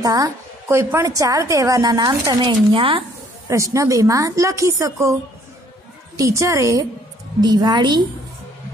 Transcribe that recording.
કોઈ પણ ચાર તહેવારના નામ તમે અહીંયા પ્રશ્ન 2માં લખી શકો. ટીચરે દિવાળી.